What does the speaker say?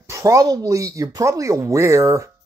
You're probably aware.